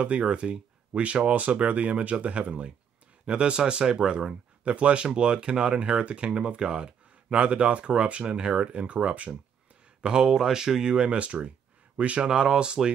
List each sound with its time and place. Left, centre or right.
0.0 s speech: right
4.6 s speech: right
10.0 s speech: centre
11.1 s speech: right
12.2 s speech: centre